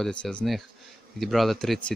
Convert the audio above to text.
З них відібрали 30.